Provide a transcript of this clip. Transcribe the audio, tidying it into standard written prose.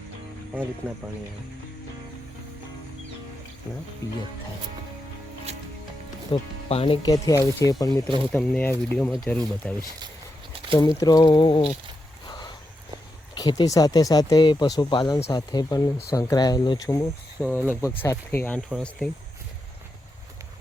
આ રીતના પાણી આવે, પિયત થાય. તો પાણી ક્યાંથી આવે છે એ પણ મિત્રો હું તમને આ વિડીયોમાં જરૂર બતાવીશ. તો મિત્રો, ખેતી સાથે સાથે પશુપાલન સાથે પણ સંકળાયેલો છું હું લગભગ 7થી 8 વર્ષથી.